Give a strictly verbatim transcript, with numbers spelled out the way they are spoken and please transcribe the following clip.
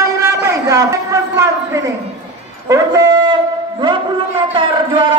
Ira Faiza, first one spinning. Untuk dua puluh meter juara.